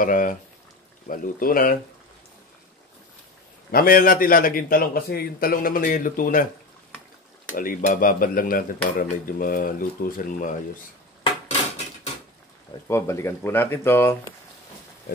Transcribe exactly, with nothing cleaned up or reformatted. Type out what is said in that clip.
Para maluto na. Mamaya natin ilalagay yung talong kasi yung talong naman ay luto na. Bali, bababad lang natin para medyo maluto siya ng maayos. Ayos po, balikan po natin to.